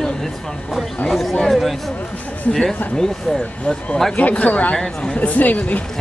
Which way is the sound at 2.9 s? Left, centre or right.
Centre.